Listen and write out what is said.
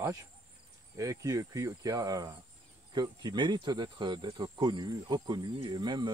Et qui mérite d'être connu, reconnu et même.